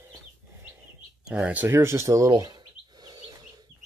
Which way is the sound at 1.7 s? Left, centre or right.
Right.